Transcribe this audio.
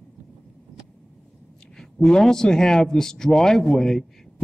We also have this driveway.